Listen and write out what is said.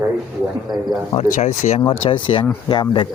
งดใช้เสียง งดใช้เสียงยามดึก